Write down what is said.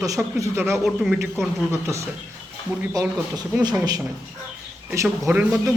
সব কিছু তারা অটোমেটিক কন্ট্রোল করতেছে, মুরগি পালন করতেছে, কোনো সমস্যা নেই। এইসব ঘরের মধ্যে।